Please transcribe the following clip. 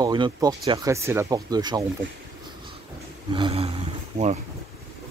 Une autre porte et après c'est la porte de Charenton. Voilà.